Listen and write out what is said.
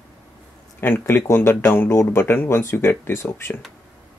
and click on the download button once you get this option.